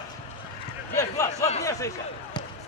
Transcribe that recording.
Есть, Влад, Влад, вешайся.